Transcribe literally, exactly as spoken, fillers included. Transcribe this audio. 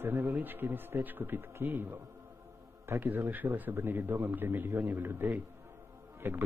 Це невеличке містечко під Києвом так і залишилося б невідомим для мільйонів людей, якби.